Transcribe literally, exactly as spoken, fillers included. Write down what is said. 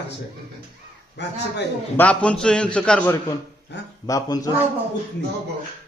बादशाह पाहिजे. बापूंचं यांचं कारभार आहे कोण? हा? बापूंचं. पुतणी.